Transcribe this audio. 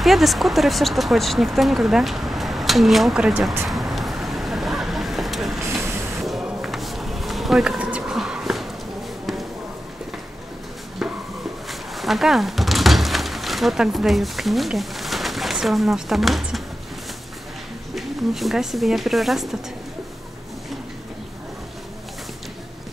Велосипеды, скутеры, все, что хочешь. Никто никогда не украдет. Ой, как тут тепло. Ага. Вот так сдают книги. Все на автомате. Нифига себе, я первый раз тут.